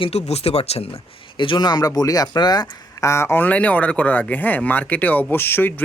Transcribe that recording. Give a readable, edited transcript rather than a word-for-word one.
কিন্তু বুঝতে পারছেন না। এজন্য আমরা বলি আপনারা অনলাইনে অর্ডার করার আগে, হ্যাঁ, মার্কেটে অবশ্যই।